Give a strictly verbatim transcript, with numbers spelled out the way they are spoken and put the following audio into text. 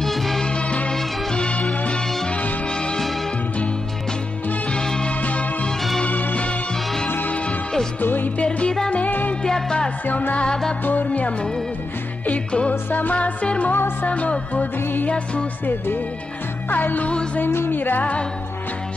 Estoy perdidamente apasionada por mi amor y cosa más hermosa no podría suceder. Hay luz en mi mirar.